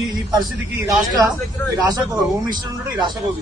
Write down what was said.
ఈ పరిస్థితికి ఈ రాష్ట్ర హోమ్ మినిస్టర్ ఉన్నాడు, ఈ రాష్ట్ర.